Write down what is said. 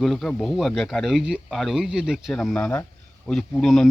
এগুলোকে বহু আগে। আর ওই যে দেখছেন আপনারা, ওই যে পুরনো।